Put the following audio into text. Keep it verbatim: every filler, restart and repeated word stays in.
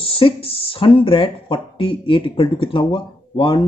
Six hundred forty eight equal to कितना हुआ? One.